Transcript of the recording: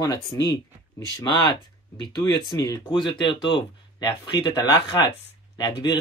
עצמי, משמעת, ביטוי עצמי, ריכוז יותר טוב, להפחית את הלחץ, להגביר.